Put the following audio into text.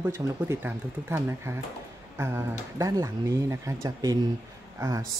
ผู้ชมและผู้ติดตามทุกๆท่านนะคะ ด้านหลังนี้นะคะจะเป็น